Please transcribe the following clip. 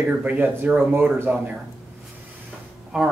But yet zero motors on there. All